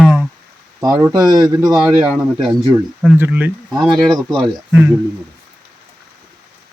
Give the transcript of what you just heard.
താഴോട്ട് ഇതിന്റെ താഴെയാണ് മറ്റേ അഞ്ചുള്ളി. അഞ്ചുള്ളി. ആ മലയുടെ തൊട്ട് താഴെയാണ് അഞ്ചുള്ളി എന്ന് പറയുന്നത്.